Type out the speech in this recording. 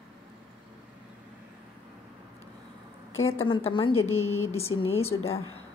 Oke teman-teman, jadi di sini sudah